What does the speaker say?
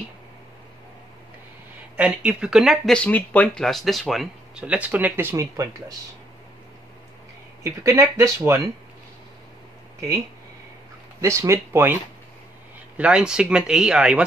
And if we connect this midpoint class, this one, so let's connect this midpoint class. If we connect this one, okay, this midpoint, line segment AI, once